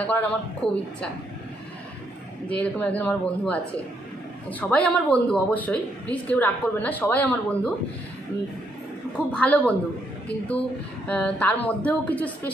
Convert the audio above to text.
করার আমার খুব ইচ্ছা যে এরকম একজন আমার বন্ধু আছে। সবাই আমার বন্ধু অবশ্যই, প্লিজ কেউ রাগ করবে না, সবাই আমার বন্ধু, খুব ভালো বন্ধু, কিন্তু তার মধ্যেও কিছু।